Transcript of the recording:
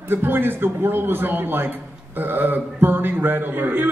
The point is, the world was on like a burning red alert.